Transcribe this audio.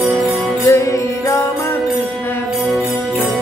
Jai Ramakrishna.